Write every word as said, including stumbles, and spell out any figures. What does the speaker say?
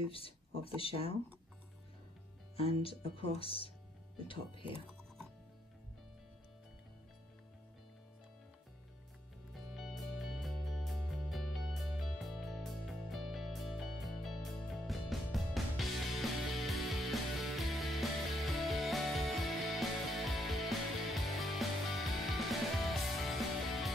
Of the shell and across the top here.